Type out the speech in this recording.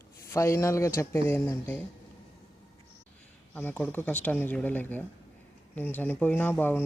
ఫైనల్గా చెప్పేది ఏంటంటే, ఆమె కొడుకు కష్టాన్ని చూడలేక నేను చనిపోయినా బాగుండు.